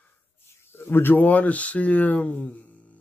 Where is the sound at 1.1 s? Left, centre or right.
Left.